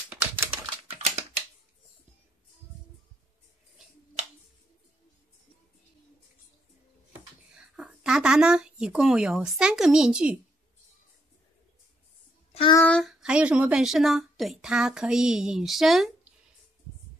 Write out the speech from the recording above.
好，达达呢，一共有3个面具。他还有什么本事呢？对，他可以隐身。